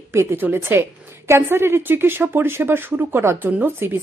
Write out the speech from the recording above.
পেতে চলেছে। ক্যান্সারের চিকিৎসা পরিষেবা শুরু করার জন্য সিবি।